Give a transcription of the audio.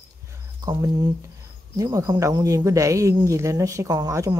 Còn mình nếu mà không động gì cứ để yên gì là nó sẽ còn ở trong.